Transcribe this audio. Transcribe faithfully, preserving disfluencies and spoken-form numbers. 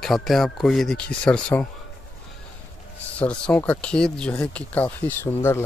दिखाते हैं आपको। ये देखिए सरसों, सरसों का खेत जो है कि काफ़ी सुंदर।